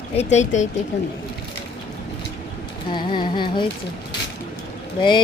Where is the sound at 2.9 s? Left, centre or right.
Centre.